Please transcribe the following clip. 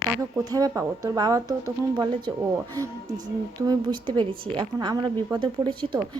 টাকা কোথায় বা পাবো? তোর বাবা তো তখন বলে যে ও তুমি বুঝতে পেরেছি, এখন আমরা বিপদে পড়েছি তো।